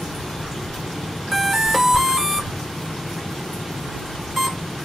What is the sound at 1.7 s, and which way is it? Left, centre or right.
Music, centre.